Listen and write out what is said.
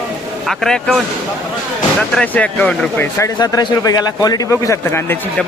1151, 1751 रुपये, 1750 रुपये गेला. क्वालिटी बघू शकता कांद्याची. डबल.